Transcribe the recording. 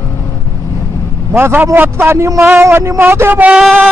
Mas a moto tá animal, animal demais!